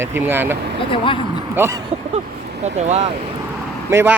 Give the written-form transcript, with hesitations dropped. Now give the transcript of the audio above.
ทีมงานนะ แล้วแต่ว่าง ก็แต่ว่าง ไม่ว่าง